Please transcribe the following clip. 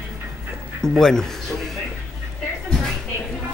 Bueno.